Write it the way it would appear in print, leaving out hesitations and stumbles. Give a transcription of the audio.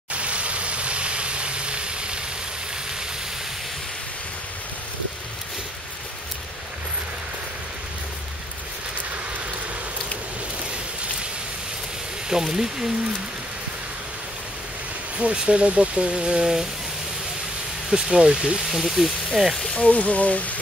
Ik kan me niet in voorstellen dat er gestrooid is, want het is echt overal.